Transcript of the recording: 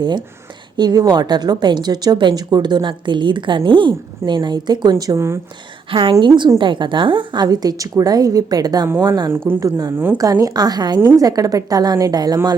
ఇవి వాటర్లో పెంచొచ్చో పెంచకూడదో నాకు తెలియదు, కానీ నేనైతే కొంచెం హ్యాంగింగ్స్ ఉంటాయి కదా, అవి తెచ్చి కూడా ఇవి పెడదాము అని అనుకుంటున్నాను. కానీ ఆ హ్యాంగింగ్స్ ఎక్కడ పెట్టాలా అనే డైలమా.